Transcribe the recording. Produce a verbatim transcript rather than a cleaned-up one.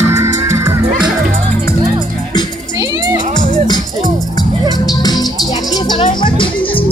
Sí. Y aquí solo vengo aquí.